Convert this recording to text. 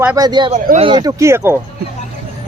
Bye bye দিয়া এবাৰ। এই, এইটো কি আকৌ?